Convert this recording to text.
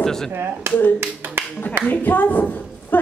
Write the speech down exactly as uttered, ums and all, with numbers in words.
Doesn't. Because.